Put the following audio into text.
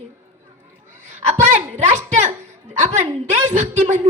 आपण देशभक्ती म्हणून.